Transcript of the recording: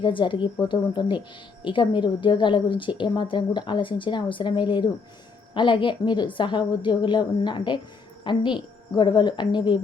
జరిగిపోతూ ఉంటుంది. ఇక మీరు ఉద్యోగాల గురించి ఏమాత్రం కూడా ఆలోచించిన అవసరమే లేదు. అలాగే మీరు సహ ఉద్యోగుల్లో ఉన్న అంటే అన్ని గొడవలు అన్ని.